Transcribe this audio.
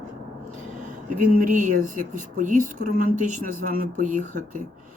Він мріє з якусь поїздку романтичну з вами поїхати.